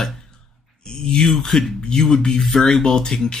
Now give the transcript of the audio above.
You would be very well taken